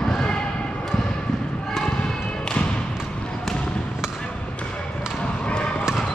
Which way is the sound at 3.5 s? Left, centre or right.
Centre.